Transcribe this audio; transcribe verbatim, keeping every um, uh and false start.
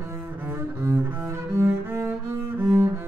(no speech)